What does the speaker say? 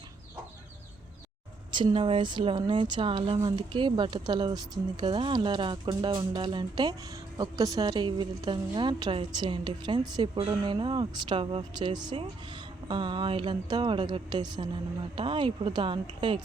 చిన్న వయసులోనే చాలామందికి బట్టతల వస్తుంది కదా, అలా రాకుండా ఉండాలంటే ఒక్కసారి ఈ విధంగా ట్రై చేయండి ఫ్రెండ్స్. ఇప్పుడు నేను స్టవ్ ఆఫ్ చేసి ఆయిల్ అంతా వడగట్టేసాను అనమాట. ఇప్పుడు దాంట్లో.